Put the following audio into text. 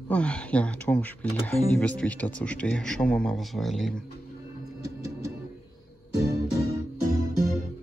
Ja, Turmspiele. Ihr wisst, wie ich dazu stehe. Schauen wir mal, was wir erleben.